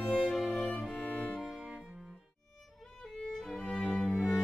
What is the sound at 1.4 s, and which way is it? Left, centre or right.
Cello, centre.